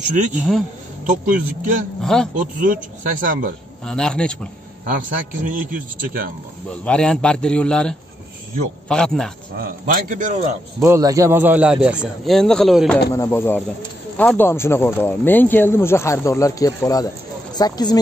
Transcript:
3lik 902 33 81. Ha, narx nechi pul? Narx 8200 chekam bor. Bo'ldi. Variant barter yo'llari? Yo'q. Faqat naqd. Ha, bankka beraveramiz. Bo'ldi aka, bozorlar bersin. Endi qilaveringlar mana bozorda. Har doim shunaqa o'rtoqlar. Men keldim, o'sha xaridorlar kelib qoladi. 8000.